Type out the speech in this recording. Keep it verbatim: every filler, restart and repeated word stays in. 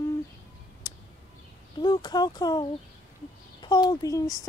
Blue Cocoa pole beans.